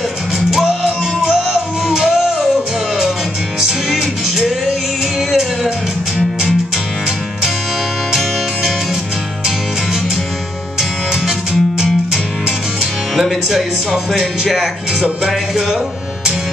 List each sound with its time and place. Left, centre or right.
0.8 s music: centre
3.6 s music: centre
10.8 s music: centre
13.1 s speech: centre
15.2 s music: centre